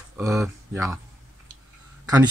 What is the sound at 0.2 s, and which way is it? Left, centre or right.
Speech, centre.